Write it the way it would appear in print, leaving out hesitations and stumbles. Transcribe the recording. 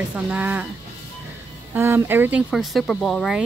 On that. Everything for Super Bowl, right?